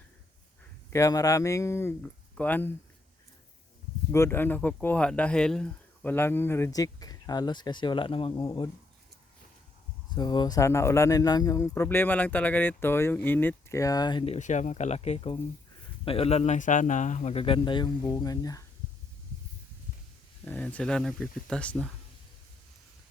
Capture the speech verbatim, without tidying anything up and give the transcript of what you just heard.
Kaya maraming kuan good ang nakukuha dahil walang reject halos kasi wala namang uod. So sana ulanin lang. Yung problema lang talaga dito yung init, kaya hindi siya makalaki. Kung may ulan lang sana, magaganda yung bunga niya. Ayan sila nagpipitas na.